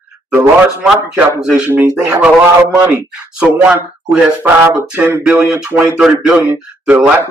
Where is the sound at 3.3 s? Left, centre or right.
Centre.